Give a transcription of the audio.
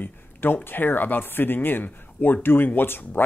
Don't care about fitting in or doing what's right.